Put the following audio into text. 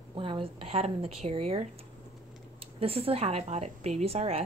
When I had him in the carrier, this is the hat I bought at Babies R Us.